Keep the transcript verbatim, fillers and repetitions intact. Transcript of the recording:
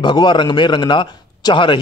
भगवा रंग में रंगना चाह रही।